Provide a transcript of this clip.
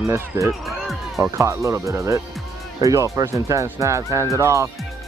Missed it, or caught a little bit of it. Here you go, 1st and 10, snaps, hands it off.